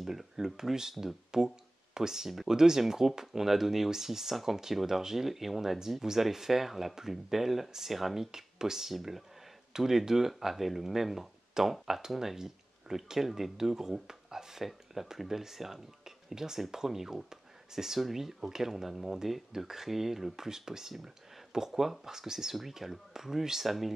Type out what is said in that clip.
Le plus de pots possible. Au deuxième groupe, on a donné aussi 50 kg d'argile et on a dit: vous allez faire la plus belle céramique possible. Tous les deux avaient le même temps. À ton avis, lequel des deux groupes a fait la plus belle céramique? Eh bien, c'est le premier groupe. C'est celui auquel on a demandé de créer le plus possible. Pourquoi? Parce que c'est celui qui a le plus amélioré.